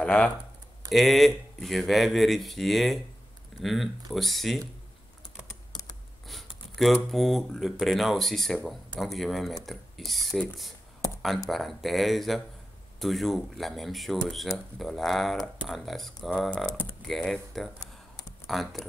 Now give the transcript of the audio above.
Voilà. Et je vais vérifier aussi que pour le prénom aussi c'est bon. Donc je vais mettre isset entre parenthèses, toujours la même chose, dollar underscore get entre.